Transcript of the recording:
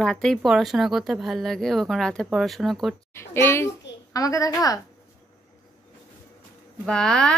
রাতেই পড়াশোনা করতে ভাল লাগে, ও এখন রাতে পড়াশোনা করছে। এই আমাকে দেখা বা।